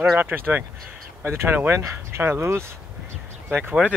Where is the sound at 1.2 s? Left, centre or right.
Right.